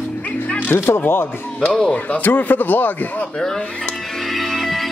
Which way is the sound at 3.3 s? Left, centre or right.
Centre.